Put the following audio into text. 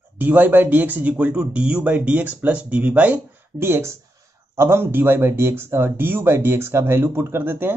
Dy by dx is equal to du by dx plus dv by dx। अब हम dy by dx, du by dx का value put कर देते हैं।